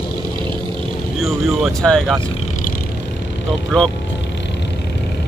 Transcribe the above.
View अच्छा है गाछ। तो ब्लॉग।